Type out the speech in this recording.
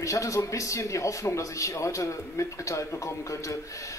Ich hatte so ein bisschen die Hoffnung, dass ich heute mitgeteilt bekommen könnte,